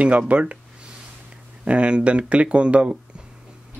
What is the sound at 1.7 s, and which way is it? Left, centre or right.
Speech, right.